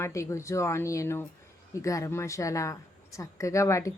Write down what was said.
టమాటీ గుజ్జు, ఆనియను, ఈ గరం మసాలా చక్కగా వాటికి.